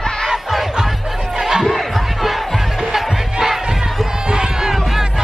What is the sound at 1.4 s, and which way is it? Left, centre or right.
Music, centre.